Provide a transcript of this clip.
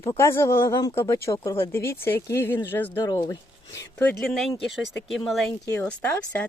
Показувала вам кабачок круглий. Дивіться, який він вже здоровий. Той длинненький, щось такий маленький остався.